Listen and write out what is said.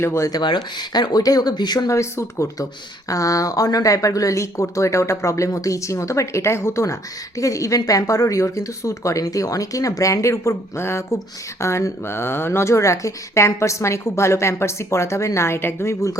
বলতে পারো, কারণ ওইটাই ওকে ভীষণভাবে স্যুট করতো। অন্য ডাইপারগুলো লিক করতো, এটা ওটা প্রবলেম হতো, ইচিং হতো, বাট এটাই হতো না, ঠিক আছে। ইভেন প্যাম্পারও রিওর কিন্তু স্যুট করেনি। তাই অনেকেই না ব্র্যান্ডের উপর খুব নজর রাখে, প্যাম্পার্স মানে খুব ভালো প্যাম্পার্সই পরাতে হবে, না, এটা একদমই ভুল।